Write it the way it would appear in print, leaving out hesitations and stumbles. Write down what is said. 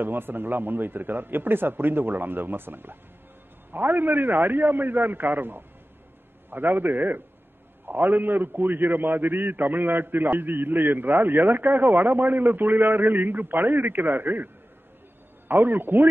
விமர்சனங்களா முன்வைத்திருக்கிறார். எப்படி சார் புரிந்து கொள்ளலாம் இந்த விமர்சனங்களை? ஆளுநரின் அறியாமைதான் காரணம். அதாவது ஆளுநர் கூறுகிற மாதிரி தமிழ்நாட்டில் அமைதி இல்லை என்றால் எதற்காக வட மாநில தொழிலாளர்கள் இங்கு படையெடுக்கிறார்கள்? அவர்கள் கூறி